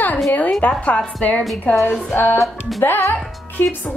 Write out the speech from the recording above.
Job, Haley. That pot's there because that keeps